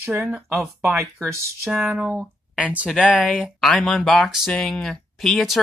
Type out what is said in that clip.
Of Bikers Channel, and today I'm unboxing Pieter.